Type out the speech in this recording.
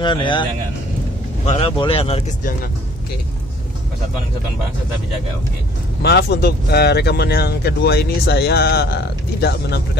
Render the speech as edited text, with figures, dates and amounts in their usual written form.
Ya. Jangan. Marah boleh, anarkis jangan. Oke. Persatuan kesatuan bangsa tetap dijaga, oke. Maaf untuk rekaman yang kedua ini saya tidak menampilkan.